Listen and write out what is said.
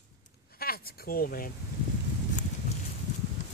That's cool, man.